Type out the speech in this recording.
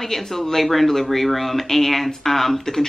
I get into the labor and delivery room, and the